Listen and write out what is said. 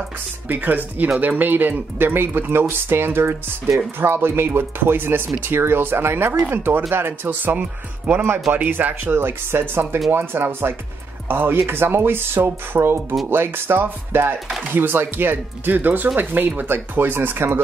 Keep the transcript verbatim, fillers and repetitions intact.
Because, you know, they're made in, they're made with no standards. They're probably made with poisonous materials. And I never even thought of that until some, one of my buddies actually like said something once, and I was like, oh yeah, because I'm always so pro bootleg stuff that he was like, yeah, dude, those are like made with like poisonous chemicals.